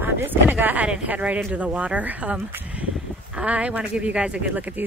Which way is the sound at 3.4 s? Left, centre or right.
Centre.